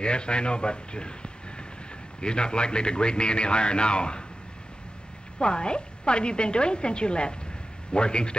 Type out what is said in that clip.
Yes, I know, but he's not likely to grade me any higher now. Why? What have you been doing since you left? Working.